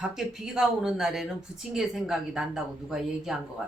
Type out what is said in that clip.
밖에 비가 오는 날에는 부침개 생각이 난다고 누가 얘기한 것 같아.